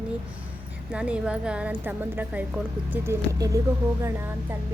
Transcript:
ನಾನು ಇವಾಗ ನನ್ನ ತಮ್ಮಂದಿರ ಕಾಯ್ಕೊಂಡು ಕೂತಿದ್ದೀನಿ, ಎಲ್ಲಿಗೋ ಹೋಗೋಣ ಅಂತ.